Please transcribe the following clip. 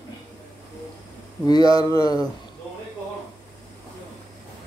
We are.